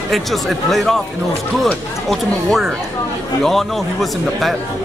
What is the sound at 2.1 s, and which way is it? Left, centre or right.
Speech, centre.